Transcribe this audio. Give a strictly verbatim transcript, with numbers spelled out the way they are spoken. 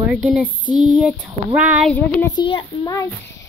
We're gonna see it rise. We're gonna see it rise.